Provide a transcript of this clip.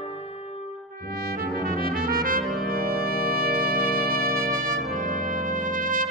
(no speech)